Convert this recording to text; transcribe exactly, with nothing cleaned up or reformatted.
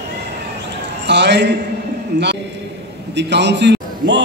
I now the council. म।